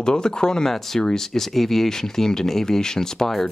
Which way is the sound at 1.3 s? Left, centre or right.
Centre.